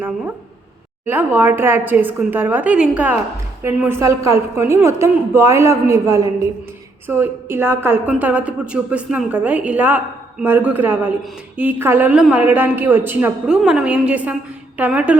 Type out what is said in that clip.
ఇలా water add చేసుకున్న తర్వాత ఇది ఇంకా 2-3 సార్లు కలుపుకొని మొత్తం బాయిల్ అవ్వనివ్వాలండి. సో ఇలా కలుపుకున్న తర్వాత ఇప్పుడు చూపిస్తున్నాం కదా, ఇలా మరుగుకు రావాలి. ఈ కలర్లో మరగడానికి వచ్చినప్పుడు మనం ఏం చేసాం, టమాటోలు.